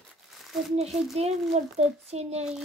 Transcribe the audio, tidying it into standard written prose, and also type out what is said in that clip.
باش نحيد المرض.